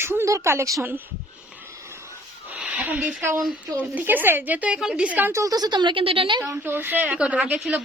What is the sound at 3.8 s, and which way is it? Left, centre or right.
Speech, right.